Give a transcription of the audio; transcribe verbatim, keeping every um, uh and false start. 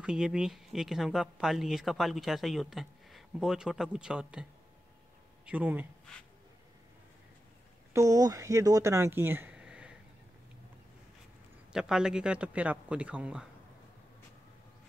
ये भी एक किस्म का फल ही है, इसका फल कुछ ऐसा ही होता है, बहुत छोटा गुच्छा होता है शुरू में। तो ये दो तरह की हैं, जब फल लगेगा तो फिर आपको दिखाऊंगा।